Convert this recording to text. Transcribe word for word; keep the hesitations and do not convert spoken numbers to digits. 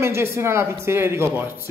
In gestione alla pizzeria Enrico Porzio.